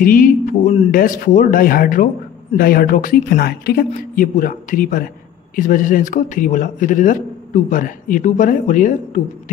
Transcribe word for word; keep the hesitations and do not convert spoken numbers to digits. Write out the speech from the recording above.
Three four dash four dihydro dihydroxy phenyl, ठीक है। ये पूरा थ्री पर है, इस वजह से इसको थ्री बोला। इधर इधर टू पर है, ये टू पर है और ये टू।